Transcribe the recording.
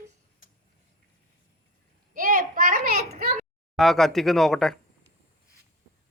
ആ കത്തിക്ക് നോക്കട്ടെ.